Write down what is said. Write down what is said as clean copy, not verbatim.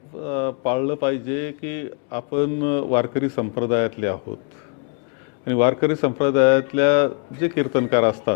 पाळलं पाहिजे की आपण वारकरी संप्रदायातले आहोत आणि वारकरी संप्रदायातल्या जे कीर्तनकार असतात.